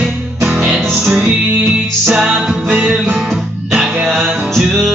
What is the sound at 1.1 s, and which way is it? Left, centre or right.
Music, centre.